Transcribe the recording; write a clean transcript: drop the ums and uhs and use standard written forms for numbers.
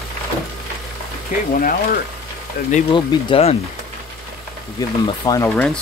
Okay, 1 hour and they will be done. We'll give them a final rinse.